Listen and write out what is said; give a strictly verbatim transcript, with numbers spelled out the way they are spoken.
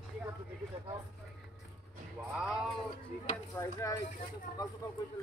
কি করছো দেখি দেখাও। Wow, chicken fried rice এত সকাল সকাল কই।